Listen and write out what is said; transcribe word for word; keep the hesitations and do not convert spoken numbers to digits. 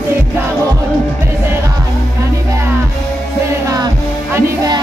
זיכרון, וזה רק אני ואת, זה רק אני ואת.